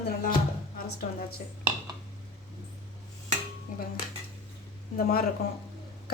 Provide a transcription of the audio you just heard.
நல்லா அரைச்சிட்டு வந்தாச்சு. இங்க பாருங்க, இந்த மாதிரி இருக்கும்.